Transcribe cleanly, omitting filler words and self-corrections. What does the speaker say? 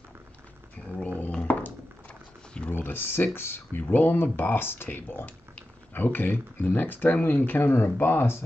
Roll. We rolled a 6. We roll on the boss table. Okay, the next time we encounter a boss,